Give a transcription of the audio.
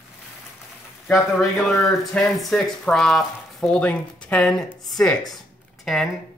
Got the regular 10-6 prop, folding 10-6. 10.